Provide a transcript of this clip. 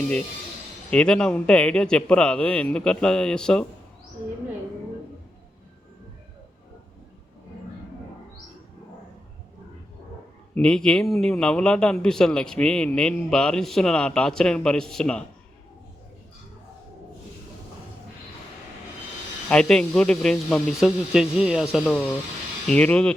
ఏదైనా ఉంటే ఐడియా చెప్పరాదు, ఎందుకు అట్లా చేస్తావు? ఏం లేదు. నీకేం నీవు నవ్వులాట అనిపిస్తుంది లక్ష్మి, నేను భరిస్తున్నా, నా టార్చర్ నేను భరిస్తున్నా. అయితే ఇంకోటి ఫ్రెండ్స్, మా మిస్సెస్ వచ్చేసి అసలు ఈరోజు.